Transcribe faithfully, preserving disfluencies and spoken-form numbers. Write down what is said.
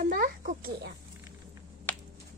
Cook ചെയ്യാം.